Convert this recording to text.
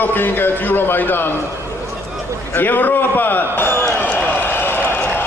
Looking at Euromaidan. Європа.